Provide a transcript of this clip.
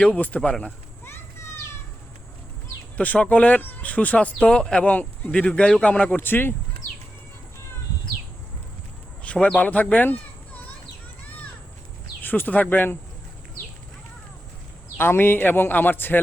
কেউ বুঝতে পারে না। তো সকলের সুস্বাস্থ্য এবং দীর্ঘায়ু কামনা করছি। সবাই ভালো থাকবেন, সুস্থ থাকবেন। আমি এবং আমার ছেলে।